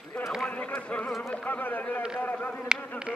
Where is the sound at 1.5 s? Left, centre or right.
Left.